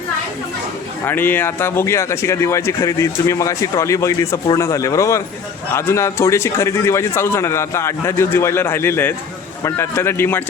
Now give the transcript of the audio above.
आणि आता बघूया कशी काय दिवाळीची खरेदी. तुम्ही मग अशी ट्रॉली बघितली, पूर्ण झाले, बरोबर? अजून आज थोडीशी खरेदी दिवाळीची चालूच होणार आहे. आता 8-10 दिवस दिवाळीला राहिलेले आहेत, पण त्यातल्या त्या डीमार्टच्या.